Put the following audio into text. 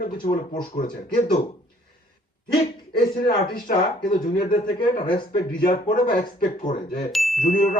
কিছু বলে পোস্ট করেছেন। কিন্তু ঠিক এই সিনিয়র আর্টিস্টরা কিন্তু জুনিয়রদের থেকে একটা রেসপেক্ট ডিজার্ভ করে বা এক্সপেক্ট করে যে জুনিয়ররা।